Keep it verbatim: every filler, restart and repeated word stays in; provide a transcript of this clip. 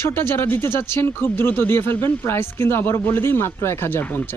যারা দিতে চাচ্ছেন খুব দ্রুত দিয়ে ফেলবেন। প্রাইস কিন্তু আবারও বলে দিই, মাত্র এক হাজার পঞ্চাশ।